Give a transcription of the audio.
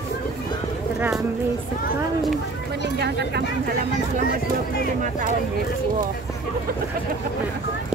Ramai sekali. Meninggalkan kampung halaman selama 25 tahun heboh.